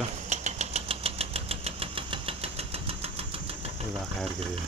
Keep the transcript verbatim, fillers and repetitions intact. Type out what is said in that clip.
अल्लाह खैर करे।